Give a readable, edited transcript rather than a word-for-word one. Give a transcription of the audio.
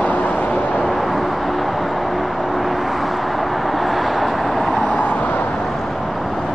(no speech)